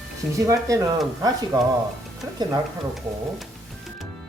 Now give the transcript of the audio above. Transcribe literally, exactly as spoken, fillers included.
싱싱할 때는 가시가 그렇게 날카롭고.